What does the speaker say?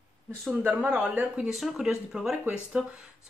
Nessun derma roller, quindi sono curiosa di provare questo.